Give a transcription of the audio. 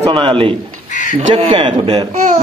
سونا علی، جکے تو ڈھیر۔